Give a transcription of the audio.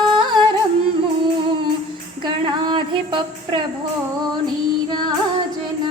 రమ్ము గణాధిప ప్రభో నీరాజనం.